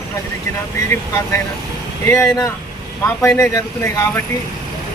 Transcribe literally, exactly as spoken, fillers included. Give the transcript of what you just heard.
ప్రకటించిన బెదిరింపు కాల్స్ అయినా ఏ అయినా మాపైనే జరుగుతున్నాయి కాబట్టి.